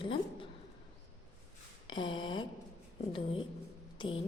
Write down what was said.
দিলাম। 1 2 3।